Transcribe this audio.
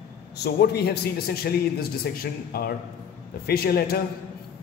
So what we have seen essentially in this dissection are the fascia lata,